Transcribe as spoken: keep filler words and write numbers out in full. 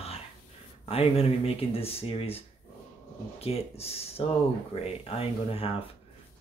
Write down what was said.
I am gonna be making this series get so great. I am gonna have